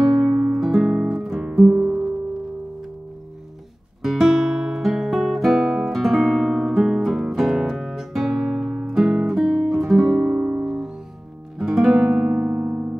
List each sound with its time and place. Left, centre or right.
0.0 s guitar: centre
4.0 s guitar: centre
11.5 s music: centre
12.3 s music: centre